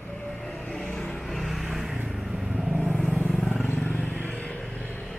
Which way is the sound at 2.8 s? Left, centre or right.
Centre.